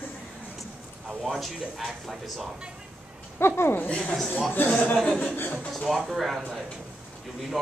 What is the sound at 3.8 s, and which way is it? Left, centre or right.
A woman's voice, left.